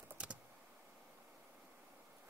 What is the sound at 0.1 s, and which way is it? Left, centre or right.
Computer keyboard, centre.